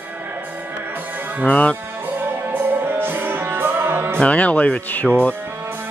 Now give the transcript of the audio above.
Right. And I'm going to leave it short.